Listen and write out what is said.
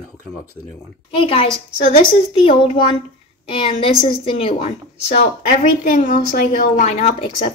Hooking them up to the new one. Hey guys, so this is the old one and this is the new one. So everything looks like it'll line up except